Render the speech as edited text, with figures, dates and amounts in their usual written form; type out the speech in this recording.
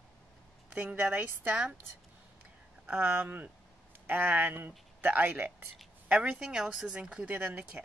thing that I stamped, and the eyelet. Everything else is included in the kit.